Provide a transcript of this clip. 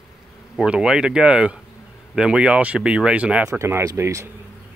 were the way to go, then we all should be raising Africanized bees.